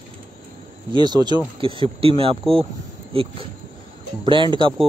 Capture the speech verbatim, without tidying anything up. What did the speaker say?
ये सोचो कि फिफ्टी में आपको एक ब्रांड का आपको।